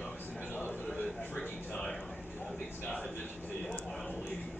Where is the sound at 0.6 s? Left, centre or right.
Left.